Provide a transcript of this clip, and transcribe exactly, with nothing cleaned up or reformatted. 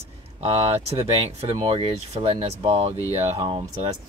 uh, to the bank for the mortgage for letting us borrow the uh, home. So that's